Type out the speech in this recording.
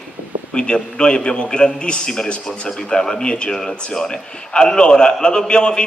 Quindi noi abbiamo grandissime responsabilità, la mia generazione. Allora la dobbiamo finire.